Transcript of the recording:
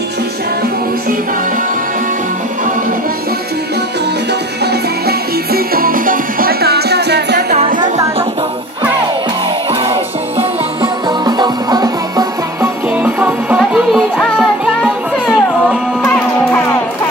1、2、3、4、5，嘿！